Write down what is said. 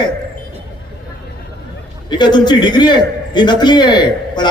ही काय तुमची डिग्री आहे? ही नकली आहे. पण.